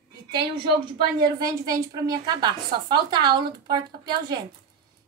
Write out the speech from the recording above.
E tem o jogo de banheiro vende, vende pra mim acabar. Só falta a aula do porta-papel higiênico.